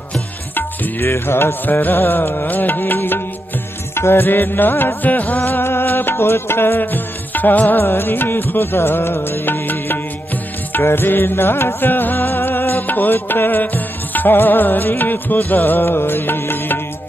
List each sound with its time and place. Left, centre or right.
0.6 s music: left
1.1 s music: left
1.7 s music: left
7.8 s music: left